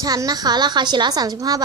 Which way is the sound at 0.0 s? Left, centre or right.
Right.